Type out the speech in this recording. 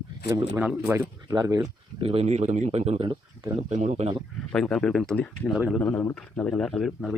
23, 24, 25, 26, 27, 28, 29, 30, 31, 32, 32, 33, 34, 35, 36, 37, 40, 44, 45, 46, 47, 48.